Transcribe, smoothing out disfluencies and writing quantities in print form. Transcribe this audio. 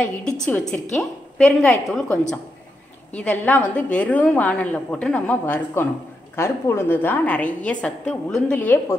இடித்து வச்சுருக்கேன். பெருங்காயத்தூள் கொஞ்சம். இதெல்லாம் வந்து வெறும் வாணலில் போட்டு நம்ம வறுக்கணும். கருப்பு உளுந்து தான் நிறைய சத்து. உளுந்துலேயே.